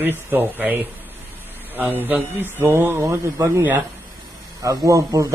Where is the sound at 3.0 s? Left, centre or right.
Right.